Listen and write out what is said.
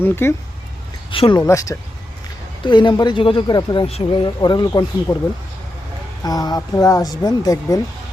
এমনকি 16 লাস্টে। তো এই নাম্বারে যোগাযোগ করে আপনারা অর্ডারগুলো কনফার্ম করবেন। আপনারা আসবেন, দেখবেন।